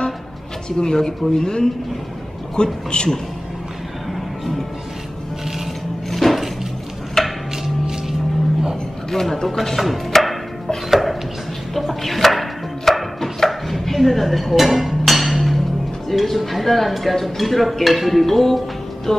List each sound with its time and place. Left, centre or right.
0.7 s speech: left
6.0 s a sound: centre
9.1 s speech: centre
9.6 s chopping: centre
14.9 s music: centre
16.1 s speech: centre
19.1 s speech: centre